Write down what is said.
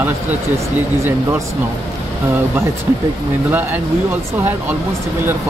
Maharashtra Chess League is endorsed now by the Tech Mahindra, and we also had almost similar.